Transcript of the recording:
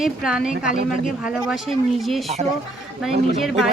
প্রাণে কালীমাকে ভালোবাসে, নিজস্ব মানে নিজের বাড়ি।